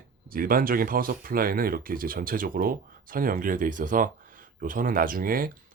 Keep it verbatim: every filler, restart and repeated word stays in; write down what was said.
일반적인 power supply는 이렇게 이제 전체적으로 선이 연결되어 있어서 이 선은 나중에